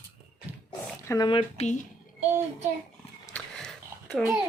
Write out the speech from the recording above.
এখানে আমার পি। তো।